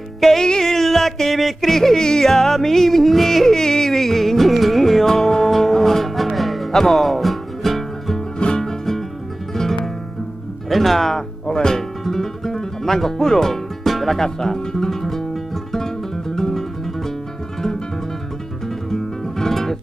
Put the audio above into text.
Que es la que me cría mi niño. Vamos. Arena, ole. Fandango puro de la casa.